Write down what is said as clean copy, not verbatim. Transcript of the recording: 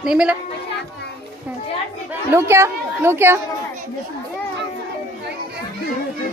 नहीं मिला? लो क्या, लो क्या?